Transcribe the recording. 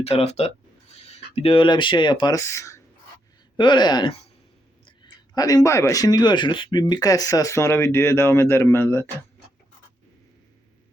Bir tarafta. Bir de öyle bir şey yaparız. Öyle yani. Hadi bay bay. Şimdi görüşürüz. Birkaç saat sonra videoya devam ederim ben zaten.